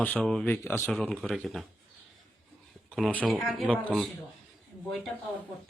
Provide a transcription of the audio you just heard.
অস্বাভাবিক আচরণ করে কিনা, কোনো আগে ভালো লক্ষণ? ছিল, বইটা পাওয়ার পর।